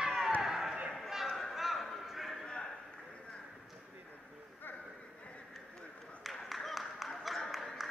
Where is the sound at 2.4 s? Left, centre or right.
Left.